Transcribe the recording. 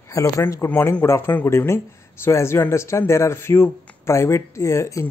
Hello friends, good morning, good afternoon, good evening. So as you understand, there are few private